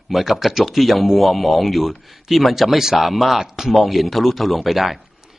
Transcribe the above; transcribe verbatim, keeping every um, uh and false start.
เหมือนกับกระจกที่ยังมัวหมองอยู่ที่มันจะไม่สามารถมองเห็นทะลุทะลวงไปได้